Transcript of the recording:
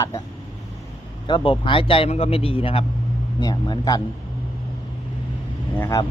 ระบบหายใจมันก็ไม่ดีนะครับ เนี่ยเหมือนกัน นะครับ